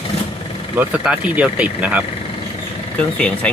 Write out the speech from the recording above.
รถสตาร์ทที่เดียวติดนะครับ เครื่องเสียงใช้